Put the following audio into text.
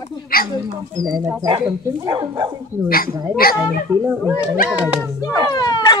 In einer Zeit von 55,03 mit einem Fehler und einer Verweigerung.